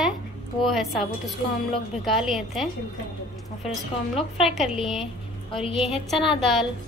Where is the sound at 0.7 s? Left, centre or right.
Centre.